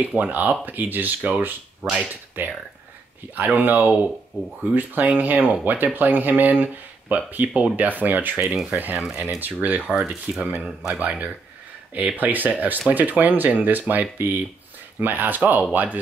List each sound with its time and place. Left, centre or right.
0.0 s speech: right
3.3 s speech: right